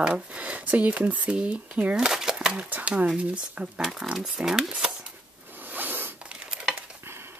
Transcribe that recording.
So you can see here, I have tons of background stamps.